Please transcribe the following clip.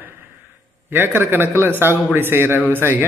Acre கணக்கில் சாகுபடி செய்கிற விவசாயிங்க.